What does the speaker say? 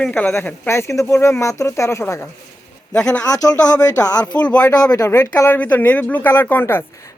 Green colour দেখেন, price কিন্তু পড়বে মাত্র 1300 টাকা। দেখেন আঁচলটা হবে এটা, আর ফুল বডিটা হবে এটা, রেড কালারের ভিতর navy blue colour contrast.